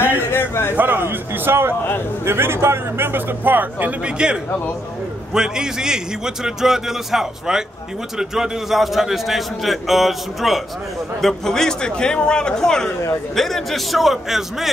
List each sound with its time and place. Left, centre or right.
0.2 s a sound: left
0.7 s a man's voice: right
4.0 s a man's voice: centre